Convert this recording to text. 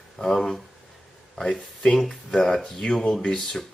I think that you will be